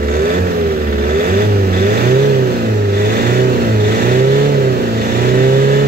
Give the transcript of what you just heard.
(no speech)